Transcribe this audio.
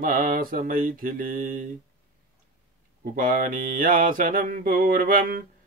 मैथिली। उपानीयासनं पूर्वं।